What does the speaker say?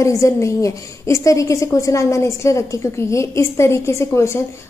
Reason नहीं है। इस तरीके से क्वेश्चन आज मैंने इसलिए रखे क्योंकि ये इस तरीके से क्वेश्चन।